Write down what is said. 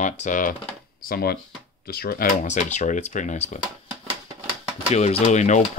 Not somewhat destroyed. I don't want to say destroyed. It's pretty nice, but I feel there's literally no